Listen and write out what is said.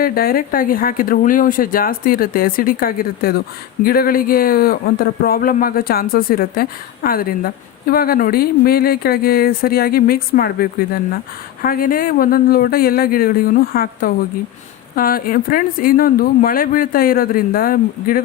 ಡೈರೆಕ್ಟಾಗಿ ಹಾಕಿದರೆ ಹುಳಿ ಅಂಶ ಜಾಸ್ತಿ ಇರುತ್ತೆ, ಅಸಿಡಿಕ್ ಆಗಿರುತ್ತೆ, ಅದು ಗಿಡಗಳಿಗೆ ಒಂಥರ ಪ್ರಾಬ್ಲಮ್ ಆಗೋ ಚಾನ್ಸಸ್ ಇರುತ್ತೆ. ಆದ್ದರಿಂದ ಇವಾಗ ನೋಡಿ, ಮೇಲೆ ಕೆಳಗೆ ಸರಿಯಾಗಿ ಮಿಕ್ಸ್ ಮಾಡಬೇಕು ಇದನ್ನು. ಹಾಗೆಯೇ ಒಂದೊಂದು ಲೋಟ ಎಲ್ಲ ಗಿಡಗಳಿಗೂ ಹಾಕ್ತಾ ಹೋಗಿ. ಫ್ರೆಂಡ್ಸ್, ಇನ್ನೊಂದು, ಮಳೆ ಬೀಳ್ತಾ ಇರೋದ್ರಿಂದ ಗಿಡಗಳು.